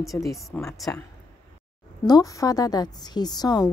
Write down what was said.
Into this matter. No father that his son.